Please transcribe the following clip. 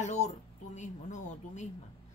Valor tú mismo, no, tú misma.